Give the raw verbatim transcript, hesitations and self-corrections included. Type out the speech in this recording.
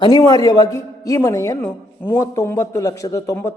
ಅನಿವಾರ್ಯವಾಗಿ ಈ ಮನೆಯನ್ನು ಮೂವತ್ತೊಂಬತ್ತು ಲಕ್ಷದ ತೊಂಬತ್ತು.